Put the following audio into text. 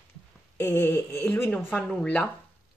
E lui non fa nulla.